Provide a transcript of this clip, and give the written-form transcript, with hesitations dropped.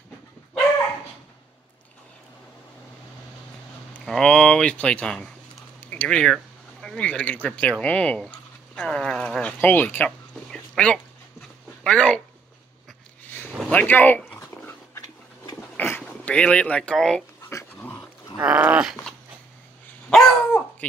Always playtime. Give it here. We got a good grip there. Oh. Holy cow. Let go. Let go. Let go. Bailey, let go.